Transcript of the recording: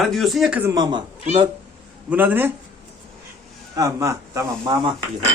Hani diyorsun ya kızım mama. Bunun adı ne? Ha ma tamam mama.